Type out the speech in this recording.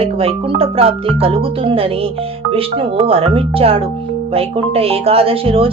వైకుంఠ ప్రాప్తి కలుగుతుందని విష్ణువు వరమిచ్చాడు. వైకుంఠ ఏకాదశి రోజు.